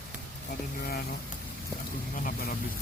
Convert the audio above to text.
Vad det nu är nu. Ungarna börjar bli.